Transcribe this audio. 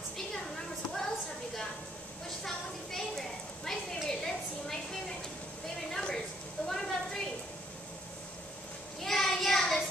Speaking of numbers, what else have you got? Which song was your favorite? My favorite, let's see, my favorite numbers. The one about 3. Yeah, let's